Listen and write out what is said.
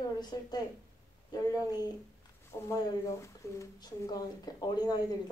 를 쓸 때 연령이 엄마 연령 그리고 중간 이렇게 어린아이들이.